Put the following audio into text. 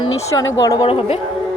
নিশ্চয়ই অনেক বড় বড় হবে।